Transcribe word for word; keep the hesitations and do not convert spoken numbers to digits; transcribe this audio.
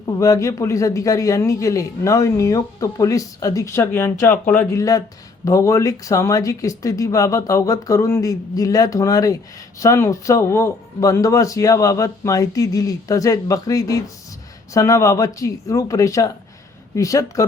विभागीय पोलीस अधिकारी यांनी केले. नवनियुक्त पोलीस अधीक्षक यांच्या अकोला जिल्ह्यात भौगोलिक, सामाजिक स्थितीबाबत अवगत करून दि जिल्ह्यात होणारे सण उत्सव व बंदोबस्त याबाबत माहिती दिली. तसेच बकरी ईद सणाबाबतची रूपरेषा विशद करून.